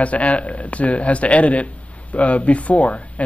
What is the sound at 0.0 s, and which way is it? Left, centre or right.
Speech, left.